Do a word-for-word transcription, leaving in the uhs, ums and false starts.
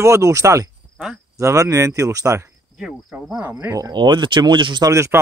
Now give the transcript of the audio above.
Vodu u štali. A? Zavrni ventil u štali. Gdje u štalu? Vam, ne znam. O, ovdje čim uđeš u štalu ideš pravo.